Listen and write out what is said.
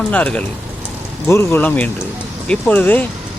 சொன்னார்கள் குருகுலம் என்று. இப்பொழுது